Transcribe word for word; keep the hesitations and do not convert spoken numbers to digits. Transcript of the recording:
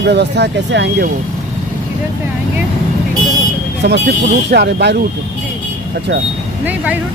व्यवस्था है, कैसे आएंगे वो? इधर से आएंगे, फिर उधर होते हुए। समस्तीपुर रूट से आ रहे, बाय रूट? जी। अच्छा। नहीं, बाई रूट।